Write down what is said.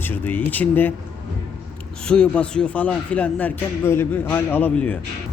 Kaçırdığı için de suyu basıyor falan filan derken böyle bir hal alabiliyor.